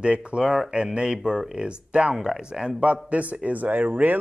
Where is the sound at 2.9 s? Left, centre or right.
Right.